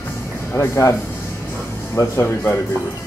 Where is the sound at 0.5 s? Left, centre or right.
Left.